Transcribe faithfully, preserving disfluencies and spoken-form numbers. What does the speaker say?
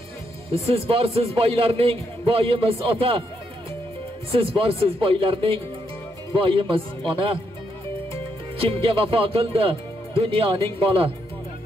Siz borsiz boylarning boyimiz ota. Siz borsiz boylarning boyimiz ona. Kimga vafo qildi dunyoning moli?